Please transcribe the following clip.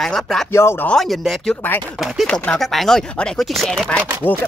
Bạn lắp ráp vô đó, nhìn đẹp chưa các bạn? Rồi tiếp tục nào các bạn ơi, ở đây có chiếc xe đấy các bạn. Ô, các